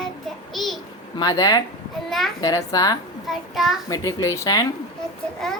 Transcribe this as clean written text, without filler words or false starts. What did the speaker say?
E. Mother Anna. Teresa. Atta. Matriculation. H.